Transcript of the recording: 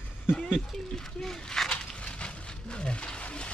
Yeah.